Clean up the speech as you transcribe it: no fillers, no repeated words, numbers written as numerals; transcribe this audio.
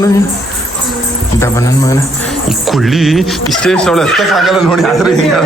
ಡಬ್ಬ ನನ್ನ ಮಗನ ಈ ಕೊಳ್ಳಿ ಇಷ್ಟೇ ಇಷ್ಟ ಅವಳು ಹತ್ತಕ್ಕಾಗಲ್ಲ ನೋಡಿ. ಆದ್ರೆ.